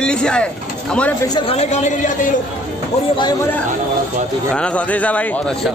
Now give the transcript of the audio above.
दिल्ली से आए हमारे स्पेशल खाने खाने के लिए आते हैं लोग। और ये भाई हमारा खाना स्वादिष्ट है भाई, बहुत अच्छा।